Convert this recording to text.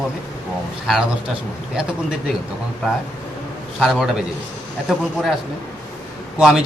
হবে ও 10:30টার সময়। তো এতক্ষণ দেখতে গেল, তখন প্রায় 12:30 বেজে গেছে। এতক্ষণ পরে আসলে আমি।